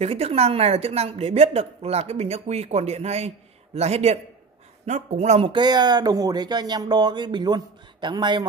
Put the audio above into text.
Thì cái chức năng này là chức năng để biết được là cái bình ắc quy còn điện hay là hết điện. Nó cũng là một cái đồng hồ để cho anh em đo cái bình luôn. Chẳng may mà.